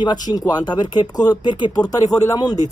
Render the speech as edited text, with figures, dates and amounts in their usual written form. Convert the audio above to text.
A 50 perché portare fuori la mondezza.